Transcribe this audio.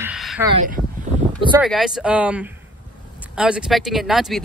All right. Well, sorry guys. I was expecting it not to be